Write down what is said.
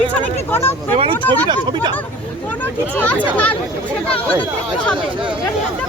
পিছনে কি কোনো এবারে ছবিটা। কোনো কিছু আছে তার, সেটা আমাদের দেখতে হবে। এর মধ্যে।